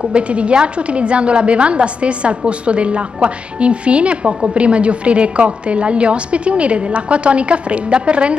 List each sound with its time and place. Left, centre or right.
0.0 s a woman's voice: right